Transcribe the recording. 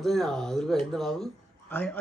हजुरको होइन त बाबु?